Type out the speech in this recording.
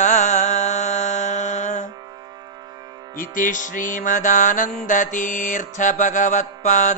ಇತಿ ಶ್ರೀಮದಾನಂದತೀರ್ಥ ಭಗವತ್ಪಾದ.